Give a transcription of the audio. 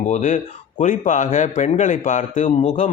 போது குறிப்பாக பெண்களை பார்த்து முகம்.